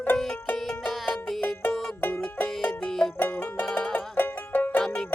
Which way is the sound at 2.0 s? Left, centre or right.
Left.